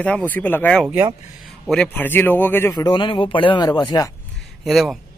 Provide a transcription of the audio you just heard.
था उसी पे लगाया हो गया। और ये फर्जी लोगों के जो फिडोन है वो पड़े हुए मेरे पास, या ये देखो।